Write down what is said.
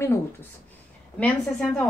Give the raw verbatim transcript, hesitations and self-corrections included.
Minutos. Menos sessenta.